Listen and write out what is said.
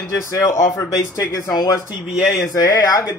Just sell offer-based tickets on WhatsTBA and say, hey, I could